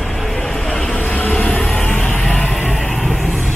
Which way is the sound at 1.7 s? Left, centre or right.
Left.